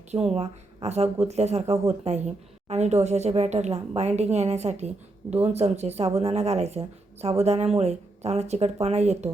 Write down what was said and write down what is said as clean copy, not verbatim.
किंवा असा गुंतल्यासारखा होत नाही. आणि डोशाच्या बॅटरला बाइंडिंग येण्यासाठी 2 चमचे साबुदाणा घालायचं. साबुदाण्यामुळे चांगला चिकटपणा येतो.